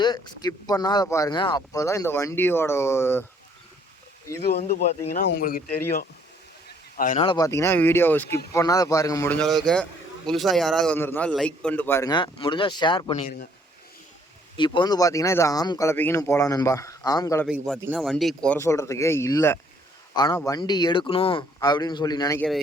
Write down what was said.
Skip பண்ணாத பாருங்கள். அப்போ தான் இந்த வண்டியோட இது வந்து பார்த்தீங்கன்னா உங்களுக்கு தெரியும். அதனால் பார்த்தீங்கன்னா வீடியோவை ஸ்கிப் பண்ணாத பாருங்கள். முடிஞ்ச அளவுக்கு புதுசாக யாராவது வந்திருந்தாலும் லைக் பண்ணிட்டு பாருங்கள். முடிஞ்சால் ஷேர் பண்ணிடுங்க. இப்போ வந்து பார்த்தீங்கன்னா இது ஆம் கலப்பைக்குன்னு போகலாம் நண்பா. ஆம் கலப்பைக்கு பார்த்தீங்கன்னா வண்டி குறை சொல்கிறதுக்கே இல்லை. ஆனால் வண்டி எடுக்கணும் அப்படின்னு சொல்லி நினைக்கிற.